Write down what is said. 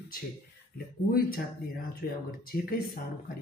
છે. એટલે કોઈ જાતની રાહ જોયા વગર જે કંઈ સારું કાર્ય.